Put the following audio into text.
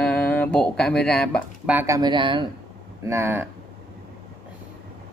Bộ camera, ba camera là.